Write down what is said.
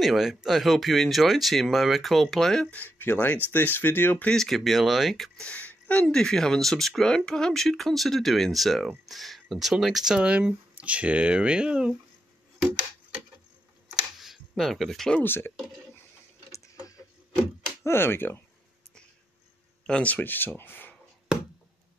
Anyway, I hope you enjoyed seeing my record player. If you liked this video, please give me a like. And if you haven't subscribed, perhaps you'd consider doing so. Until next time, cheerio. Now I've got to close it. There we go. And switch it off.